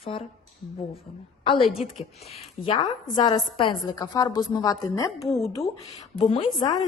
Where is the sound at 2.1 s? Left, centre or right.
Left.